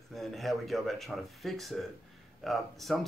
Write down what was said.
and then how we go about trying to fix it.